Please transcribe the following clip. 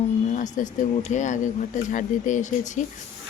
আস্তে আস্তে উঠে আগে ঘরটা ঝাড় দিতে এসেছি।